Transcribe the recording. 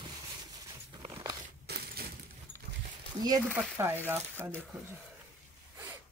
ये दुपट्टा आएगा आपका, देखो जी।